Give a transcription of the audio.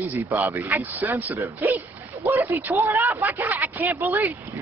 Easy, Bobby. He's sensitive. What if he tore it up? I can't believe.